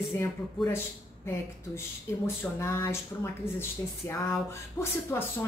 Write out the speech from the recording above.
Exemplo, por aspectos emocionais, por uma crise existencial, por situações.